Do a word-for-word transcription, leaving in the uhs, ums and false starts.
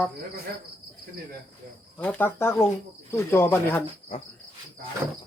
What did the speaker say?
เอาตักตักลงตู้จอบัดนี้หั่น เอา